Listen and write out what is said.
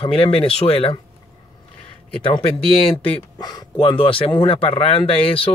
Familia en Venezuela. Estamos pendientes. Cuando hacemos una parranda, eso.